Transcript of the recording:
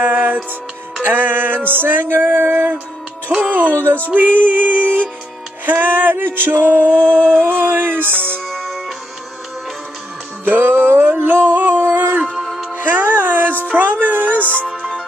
And Sanger told us we had a choice. The Lord has promised.